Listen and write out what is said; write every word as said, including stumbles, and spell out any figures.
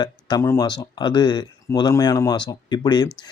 தமிழ் மாதம், அது முதன்மையான மாதம். இப்படி.